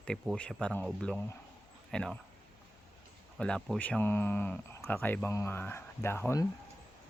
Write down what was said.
Po siya parang oblong. Ano, wala po siyang kakaibang dahon.